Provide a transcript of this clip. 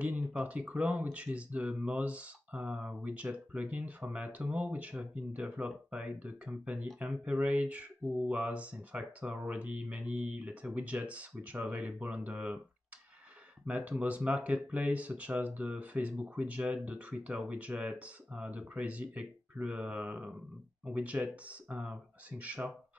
In particular, which is the Moz widget plugin for Matomo, which have been developed by the company Amperage, who has in fact already many, let's say, widgets which are available on the Matomo's marketplace, such as the Facebook widget, the Twitter widget, the Crazy Egg widget, I think Sharp.